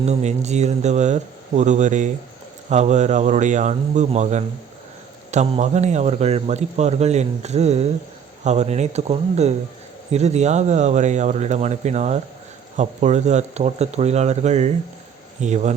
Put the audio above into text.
இன்னும் எஞ்சியிருந்தவர் ஒருவரே, அவர் அவருடைய அன்பு மகன். தம் மகனை அவர்கள் மதிப்பார்கள் என்று அவர் நினைத்து கொண்டு இறுதியாக அவரை அவர்களிடம் அனுப்பினார். அப்பொழுது அத்தோட்டத் தொழிலாளர்கள், இவன்.